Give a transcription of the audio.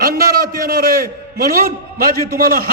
अंधारात येणार आहे. म्हणून माझी तुम्हाला.